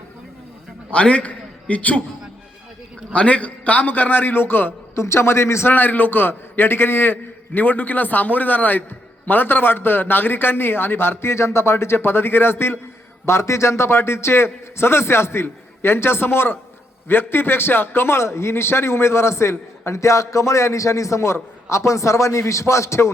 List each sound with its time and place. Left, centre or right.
0.9 s a man's voice: centre
3.1 s a man's voice: left
5.0 s a man's voice: left
5.7 s a man's voice: left
13.2 s a man's voice: left